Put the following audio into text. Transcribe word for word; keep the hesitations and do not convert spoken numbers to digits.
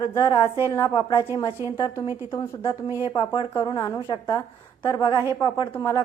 जर असेल ना पापडाची मशीन तर तुम्ही तिथूनसुद्धा तुम्ही हे पापड करून आणू शकता. तर बघा, हे पापड तुम्हाला.